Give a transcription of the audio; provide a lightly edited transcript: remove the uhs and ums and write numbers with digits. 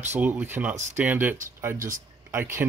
Absolutely cannot stand it. I